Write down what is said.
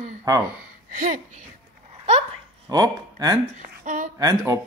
How? Up. Up and? Up. And up.